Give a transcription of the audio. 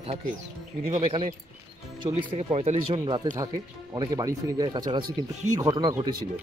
থাকে মিনিমাম এখানে 40 থেকে 45 জন রাতে থাকে, অনেকে বাড়ি ফিরে যায় কাছাকাছি। কিন্তু কি ঘটনা ঘটেছিল?